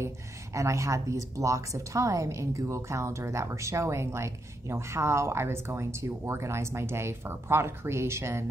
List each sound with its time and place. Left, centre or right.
0.6 s a woman's voice: right